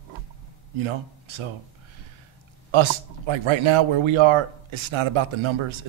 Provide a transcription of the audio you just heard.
You know? So us, like right now where we are, it's not about the numbers.